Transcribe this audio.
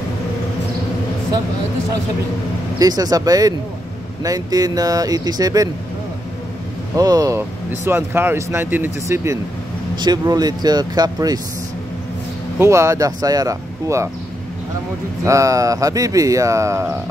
79. 79. 1987. Oh, this one car is 1987 Chevrolet Caprice. هو هذا سيارة هو. أنا موجود. حبيبي يا.